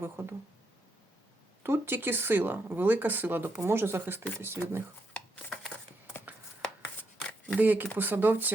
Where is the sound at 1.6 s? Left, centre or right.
Right.